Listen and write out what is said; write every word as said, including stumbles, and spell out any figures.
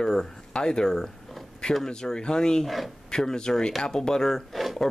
Either Pure Missouri honey, Pure Missouri apple butter, or